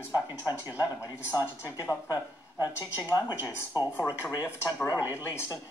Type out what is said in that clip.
Was back in 2011 when you decided to give up teaching languages for a career, temporarily at least, and